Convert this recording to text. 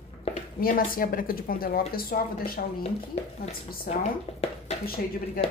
Minha massinha branca de pão de ló, pessoal, vou deixar o link na descrição. Recheio de brigadeiro.